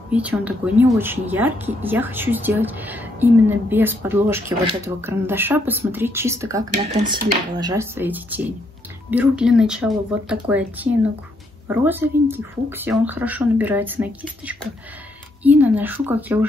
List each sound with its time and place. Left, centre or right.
0.1 s speech: centre
6.9 s speech: right
7.6 s speech: centre